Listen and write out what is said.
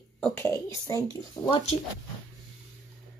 Okay, thank you for watching.